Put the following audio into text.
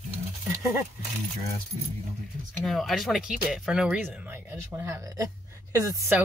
Yeah. Huge dress, but you don't think that's I know. I just want to keep it for no reason. Like, I just want to have it because it's so